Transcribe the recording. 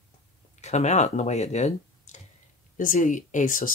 come out in the way it did. Is the Ace of